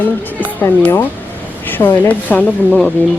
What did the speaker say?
Hiç istemiyor. Şöyle bir tane de bundan alayım.